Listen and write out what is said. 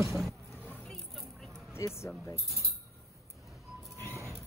Please don't break. It's your break.